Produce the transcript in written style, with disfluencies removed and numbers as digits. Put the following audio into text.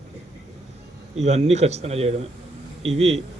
ఇవన్నీ ఖచ్చితంగా చేయడమే. ఇవి.